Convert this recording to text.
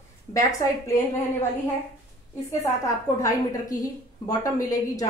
Back side plane रहने वाली है। इसके साथ आपको 2.5 मीटर की ही बॉटम मिलेगी।